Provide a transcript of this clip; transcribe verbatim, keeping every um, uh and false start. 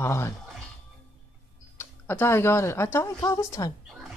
On. I thought I got it. I thought I got it this time.